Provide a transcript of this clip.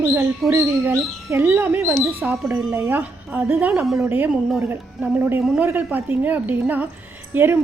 குருவிகள் எல்லாமே வந்து சாப்பிடும் இல்லையா? அதுதான் நம்மளுடைய முன்னோர்கள். நம்மளுடைய முன்னோர்கள் பார்த்திங்க அப்படின்னா எறும்பு.